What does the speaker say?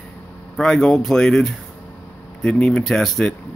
Probably gold plated. Didn't even test it.